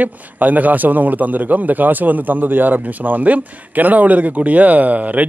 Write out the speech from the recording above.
இந்த காசை வந்து உங்களுக்கு தந்திருக்கோம். இந்த காசை வந்து தந்தது யார் அப்படின்னு சொன்னால் வந்து கனடாவில் இருக்கக்கூடிய.